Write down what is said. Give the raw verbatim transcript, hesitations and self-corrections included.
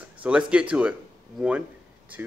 So let's get to it. One, two.